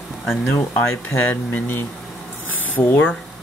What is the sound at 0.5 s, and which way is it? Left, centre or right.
Speech, left.